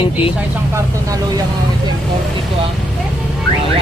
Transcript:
Sa isang karton na luyang ito, 42 ah.